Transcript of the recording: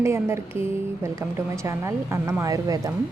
అండి అందరికీ welcome to my channel అన్నం ఆయుర్వేదం.